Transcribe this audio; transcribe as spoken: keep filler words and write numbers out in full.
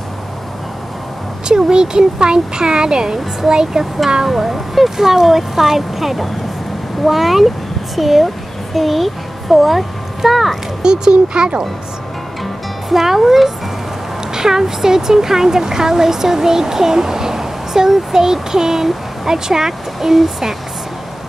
Two, we can find patterns like a flower. A flower with five petals. One, two, three, four, five. eighteen petals. Flowers have certain kinds of colors so they can so they can attract insects.